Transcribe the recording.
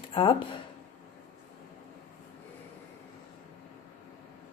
Ab.